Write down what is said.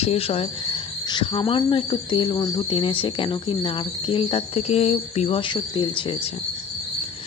শেষ হয়। সামান্য একটু তেল বন্ধু টেনেছে, কেন কি নারকেলটার থেকে বীভৎস তেল ছেড়েছে।